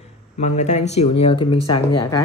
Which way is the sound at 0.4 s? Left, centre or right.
Left.